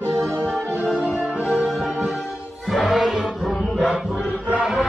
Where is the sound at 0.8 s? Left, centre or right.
Centre.